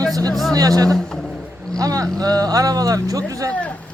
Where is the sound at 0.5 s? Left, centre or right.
Right.